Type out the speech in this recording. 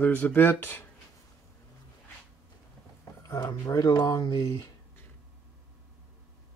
There's a bit right along the